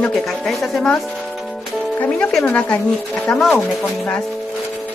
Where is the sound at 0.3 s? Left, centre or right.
Centre.